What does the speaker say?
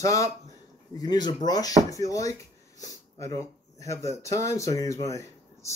Top, you can use a brush if you like. I don't have that time, so I'm going to use my